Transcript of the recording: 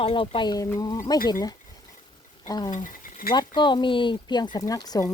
เราไปไม่เห็นนะ วัดก็มีเพียงสำนักสงฆ์